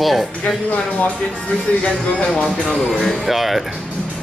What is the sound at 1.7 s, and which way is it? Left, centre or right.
Speech, left.